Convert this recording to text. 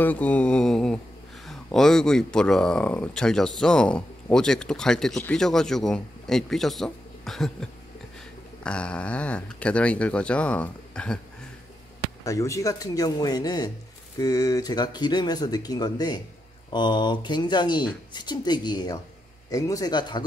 어이구, 어이구 이뻐라. 잘 잤어? 어제 또 갈 때 또 삐져가지고. 에이, 삐졌어? 아, 겨드랑이 긁어져? 자, 요시 같은 경우에는 제가 기름에서 느낀 건데, 굉장히 새침대기예요. 앵무새가.